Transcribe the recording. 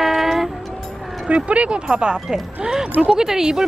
그리고 뿌리고 봐봐, 앞에. 물고기들이 입을